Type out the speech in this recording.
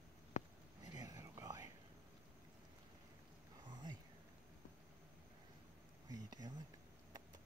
Hello, little guy. Hi. What are you doing?